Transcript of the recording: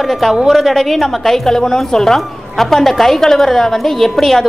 ஒவ்வொரு தடவையும் நம்ம கை கழுவணும்னு சொல்கிறோம். அப்போ அந்த கை கழுவுறத வந்து எப்படி அது